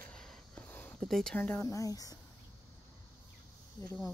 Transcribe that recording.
But they turned out nice. They're doing